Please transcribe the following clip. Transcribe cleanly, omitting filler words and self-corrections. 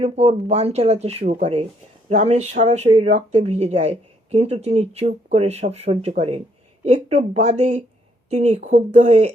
উপর বাণ চালাতে শুরু করে। রামের সারা শরীর রক্তে ভিজে যায়, কিন্তু তিনি চুপ করে সব সহ্য করেন। একটু বাদেই তিনি ক্ষুব্ধ হয়ে